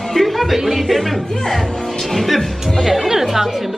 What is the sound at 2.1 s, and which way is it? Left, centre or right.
Speech, centre.